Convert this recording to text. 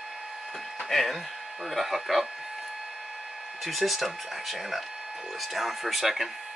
And we're gonna hook up the two systems. Actually, I'm gonna pull this down for a second.